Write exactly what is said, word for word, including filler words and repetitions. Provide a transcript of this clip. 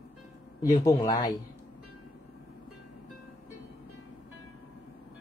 យើងពងឡាយ។